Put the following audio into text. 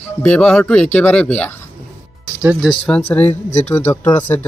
ব্যৱহাৰটো একেবাৰে বেয়া। ষ্টেট ডিছপেঞ্চাৰীৰ যিটো ডক্টৰ আছে।